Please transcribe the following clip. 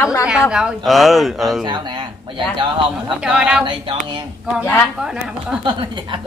Ông nào rồi. Ừ. Sao nè, bây giờ cho không? Không cho đâu. Đây cho nghe. Con nó không có, nó không có.